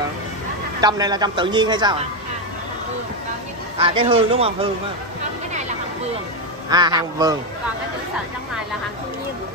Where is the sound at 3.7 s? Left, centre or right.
Centre.